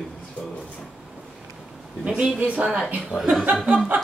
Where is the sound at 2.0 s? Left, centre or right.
Right.